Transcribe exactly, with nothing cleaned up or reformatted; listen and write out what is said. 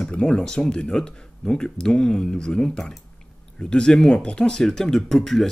Simplement l'ensemble des notes donc, dont nous venons de parler. Le deuxième mot important, c'est le terme de population.